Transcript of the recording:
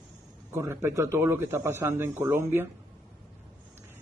Con respecto a todo lo que está pasando en Colombia.